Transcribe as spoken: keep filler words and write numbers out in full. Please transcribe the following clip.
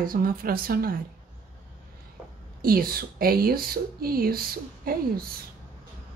Uma fracionária. Isso é isso e isso é isso.